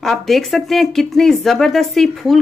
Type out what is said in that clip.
आप देख सकते हैं कितनी जबरदस्त सी फूल।